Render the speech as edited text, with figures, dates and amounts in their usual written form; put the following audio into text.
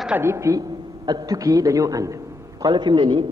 Xat yi fii ak tukki yi dañoo ànd. Xoolal fi mu ne nii.